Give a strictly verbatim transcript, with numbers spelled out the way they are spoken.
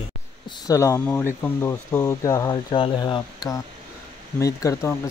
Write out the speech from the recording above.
अस्सलामुअलैकुम दोस्तों, क्या हाल चाल है आपका? उम्मीद करता हूँ।